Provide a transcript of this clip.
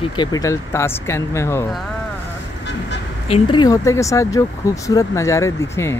की capital Tashkent में हो। एंट्री होते के साथ जो खूबसूरत नज़ारे दिखे।